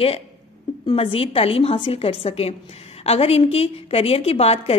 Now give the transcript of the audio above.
मज़ीद तालीम हासिल कर सकें। अगर इनकी करियर की बात करें।